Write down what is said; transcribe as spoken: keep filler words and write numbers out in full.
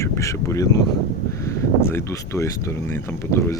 Більше бур'яну. Зайду з тої сторони, там по дорозі.